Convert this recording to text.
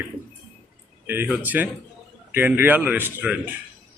এই হচ্ছে 10 Real restaurant.